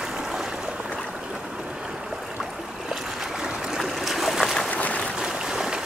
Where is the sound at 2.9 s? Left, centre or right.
Centre.